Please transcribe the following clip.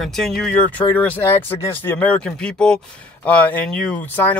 Continue your traitorous acts against the American people, and you sign.